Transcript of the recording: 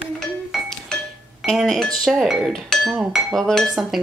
And it showed. Oh, well, there was something